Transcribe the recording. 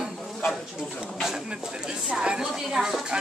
კარგი, მობრძანეთ. არა, მე.